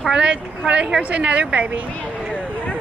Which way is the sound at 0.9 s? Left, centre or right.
Right.